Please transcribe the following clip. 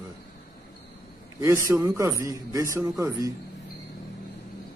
Esse eu nunca vi, desse eu nunca vi.